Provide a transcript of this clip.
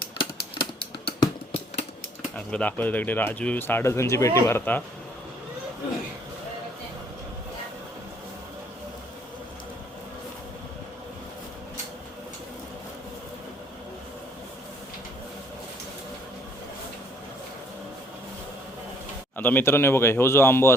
आमका दाखवतो तिकडे राजू 6 डझनची पेटी भरता. आता मित्रांनो, हे बघा, ह्यो जो आंबो.